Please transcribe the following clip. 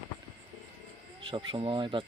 সবসময়।